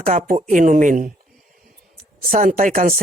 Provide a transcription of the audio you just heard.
Saka po inumin. Sa anti-cancer.